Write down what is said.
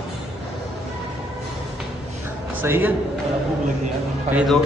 सही है? भूख लगी है। कई लोग।